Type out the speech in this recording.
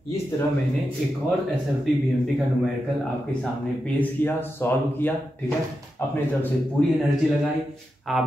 इस तरह मैंने एक और SFD BMD का न्यूमेरिकल आपके सामने पेश किया, सॉल्व किया, ठीक है। अपने तरफ से पूरी एनर्जी लगाई। आप।